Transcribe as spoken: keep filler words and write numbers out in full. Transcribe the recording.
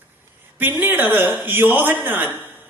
പിന്നീടത് യോഹന്നാൻ.